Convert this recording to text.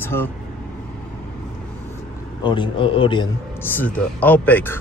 车，2022年式的 Outback。